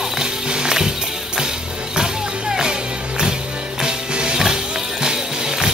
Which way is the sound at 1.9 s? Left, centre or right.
Right.